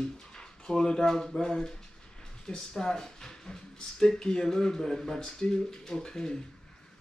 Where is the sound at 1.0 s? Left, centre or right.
Centre.